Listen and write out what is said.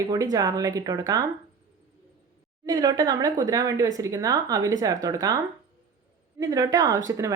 കൂടി ജാറിലേക്ക് ഇട്ട് കൊടുക്കാം. ഇനി ഇതിലോട്ട് നമ്മൾ കുതിരാൻ വേണ്ടി വെച്ചിരിക്കുന്ന അവിൽ ചേർത്ത് കൊടുക്കാം. ഇനി ഇതിലോട്ട് ആവശ്യത്തിന്.